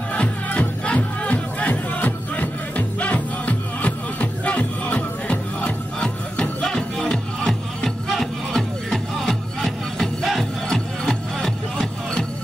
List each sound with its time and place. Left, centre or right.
0.1 s music: left
8.1 s music: centre